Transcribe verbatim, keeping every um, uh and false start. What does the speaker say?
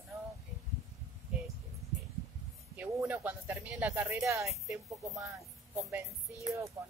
¿No? Que, que, que, que uno cuando termine la carrera esté un poco más convencido con